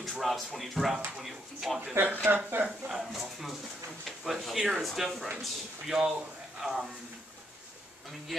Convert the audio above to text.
Drops when you walked in there. I don't know. But here it's different. We all, I mean, yeah.